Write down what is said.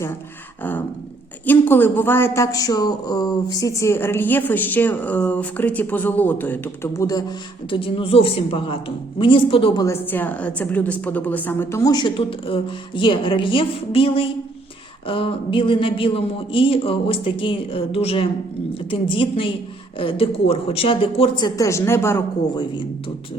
Інколи буває так, що всі ці рельєфи ще вкриті позолотою, тобто буде тоді, ну, зовсім багато. Мені сподобалось це блюдо сподобалося саме тому, що тут є рельєф білий, білий на білому, і ось такий дуже тендітний декор. Хоча декор це теж не бароковий він тут.